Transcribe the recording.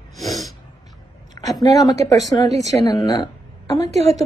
আপনারা আমাকে পার্সোনালি চেনেন না, আমাকে হয়তো।